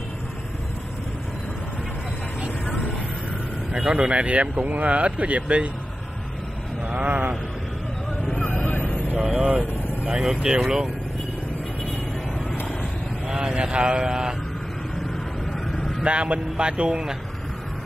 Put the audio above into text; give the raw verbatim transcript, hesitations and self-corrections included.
À, con đường này thì em cũng ít có dịp đi. À. Trời ơi, chạy ngược chiều luôn. À, nhà thờ Đa Minh Ba Chuông nè.